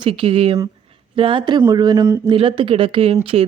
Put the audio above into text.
താമസിക്കുകയും രാത്രി മുഴുവനും നിലത്ത് കിടക്കുകയും ചെയ്ത.